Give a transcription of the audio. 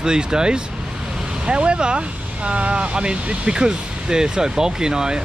These days. However, I mean, it's because they're so bulky and I